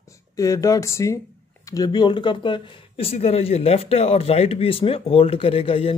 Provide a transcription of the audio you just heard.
A dot C ये भी hold करता है। इसी तरह ये लेफ्ट है और राइट भी इसमें होल्ड करेगा, यानी।